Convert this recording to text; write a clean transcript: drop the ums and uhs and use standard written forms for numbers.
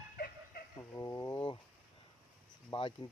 โอ้โห สบายจ